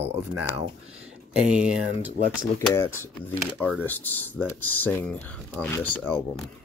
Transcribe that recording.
Of Now. And let's look at the artists that sing on this album.